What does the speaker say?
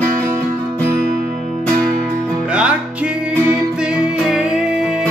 I keep the